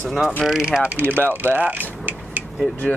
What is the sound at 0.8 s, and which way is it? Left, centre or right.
Speech, right.